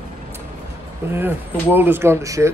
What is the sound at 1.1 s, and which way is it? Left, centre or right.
Speech, centre.